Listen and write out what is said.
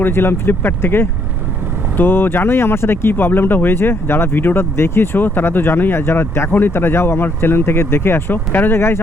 করেছিলাম ফ্লিপকার্ট থেকে। তো জানোই আমার সাথে কী প্রবলেমটা হয়েছে, যারা ভিডিওটা দেখিয়েছো তারা তো জানোই, আর যারা দেখোনি তারা যাও আমার চ্যানেল থেকে দেখে আসো। কেন যে গাইস,